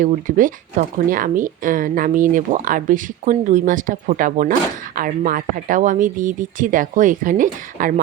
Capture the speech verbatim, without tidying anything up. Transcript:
উঠবে তখনই আমি নামিয়ে নেব। আর বেশিক্ষণ রুই মাছটা ফোটাবো না। আর মাথাটাও আমি দিয়ে দিচ্ছি দেখো এখানে। আর।